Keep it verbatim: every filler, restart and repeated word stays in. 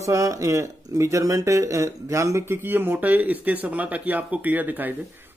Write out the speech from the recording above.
सा मेजरमेंट ध्यान में, क्योंकि ये मोटे स्केच से बना ताकि आपको क्लियर दिखाई दे।